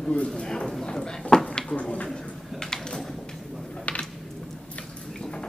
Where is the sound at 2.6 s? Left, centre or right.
Centre.